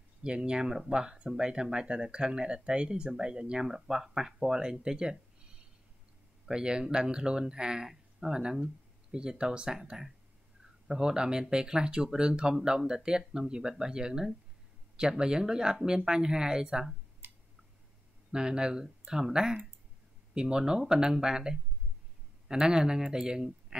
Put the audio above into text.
យើងញ៉ាំរបស់សំបីតែមិនបាច់តែខឹងអ្នកដទៃទេ សំបីតែញ៉ាំរបស់ប៉ះពាល់អីបន្តិចក៏យើងដឹងខ្លួនថា អូ អាហ្នឹងវាជាទោសៈតា។ រហូតដល់មានពេលខ្លះជួបរឿងធំដុំទៅទៀតក្នុងជីវិតរបស់យើងហ្នឹង ចិត្តរបស់យើងដូចអត់មានបញ្ហាអីសោះ នៅធម្មតាពីមុននោះប៉ុណ្ណឹងបានទេ។ អាហ្នឹងដែលយើង